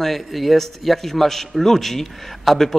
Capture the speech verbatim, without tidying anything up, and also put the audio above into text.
Jest, jakich masz ludzi, aby